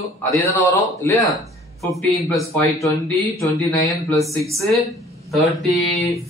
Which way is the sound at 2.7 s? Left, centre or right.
Centre.